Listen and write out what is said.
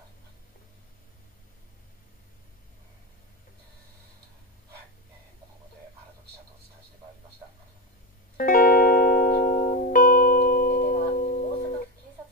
はい、ここまで原田記者とお伝えしてまいりました。では大阪府警察。